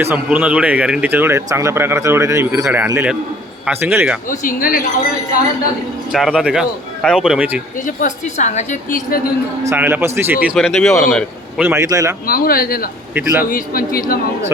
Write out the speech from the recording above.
संपूर्ण जोडे आहे, गॅरंटीच्या जोडे आहेत, चांगल्या प्रकारच्या जोड्या त्यांनी विक्रीसाठी आणलेल्या आहेत. हा सिंगल आहे का? हो, सिंगल आहे, गावरान आहे, चारच दात आहे. चार दात आहे का? हो. काय ऑफर आहे माहिती? त्याचे 35 सांगायचे, 30ला देऊन देऊ. सांगायला 35 आहे, 30 पर्यंत व्यवहार होणार आहेत. कोणी मागितलं याला? मागू राहिले त्याला. कितीला? 26-25ला मागू राहिले.